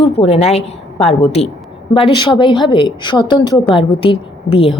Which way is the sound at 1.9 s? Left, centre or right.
Centre.